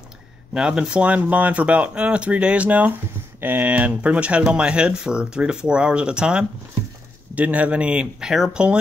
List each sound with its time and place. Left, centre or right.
0.6 s speech: centre